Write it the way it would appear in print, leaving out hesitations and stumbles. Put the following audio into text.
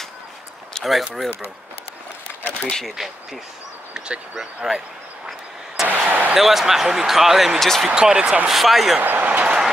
All right, for real, bro. I appreciate that. Peace. Check you, bro. All right. That was my homie Carl, and we just recorded some fire.